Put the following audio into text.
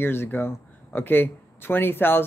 Years ago. Okay, 20,000.